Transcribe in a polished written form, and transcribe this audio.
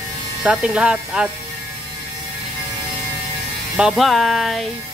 Sa ating lahat at bye-bye!